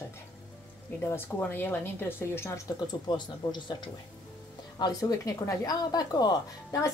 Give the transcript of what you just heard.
I da vas kuvana jela ne interesuje, još naročito kad su posna, Bože sačuvaj. Ali se uvek neko nađe, a bako, danas.